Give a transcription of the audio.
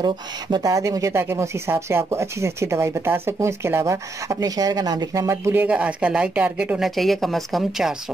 बता दें मुझे, ताकि मैं उस हिसाब से आपको अच्छी से अच्छी दवाई बता सकूं। इसके अलावा अपने शहर का नाम लिखना मत भूलिएगा। आज का लाइक टारगेट होना चाहिए कम से कम 400।